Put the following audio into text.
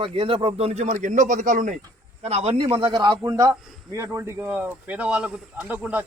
కేంద్ర ప్రభుత్వం నుంచి మనకి ఎన్నో పథకాలు ఉన్నాయి, కానీ అవన్నీ మన దగ్గర రాకుండా మీ అటువంటి పేదవాళ్ళకు అందకుండా.